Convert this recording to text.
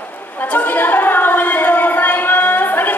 チョキの方おめでとうございます。